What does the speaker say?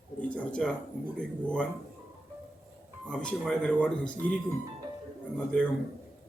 ഈ ചർച്ച മുമ്പോട്ടേക്ക് പോകാൻ ആവശ്യമായ നിലപാട് സ്വീകരിക്കും എന്ന് അദ്ദേഹം.